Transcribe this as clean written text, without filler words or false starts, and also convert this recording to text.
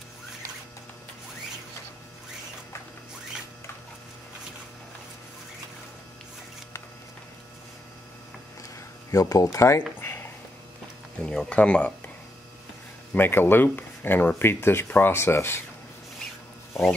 You'll pull tight and you'll come up. Make a loop and repeat this process all